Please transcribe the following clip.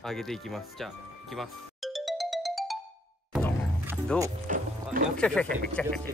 揚げていきます。じゃあ、いきます。どう？来た来た来た来た。